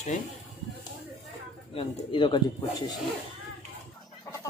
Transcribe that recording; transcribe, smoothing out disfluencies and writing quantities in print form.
అంతే, ఇది ఒక జిప్ వచ్చేసింది.